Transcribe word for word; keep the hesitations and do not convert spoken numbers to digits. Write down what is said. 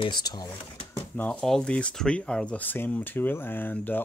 Face towel. Now all these three are the same material, and uh,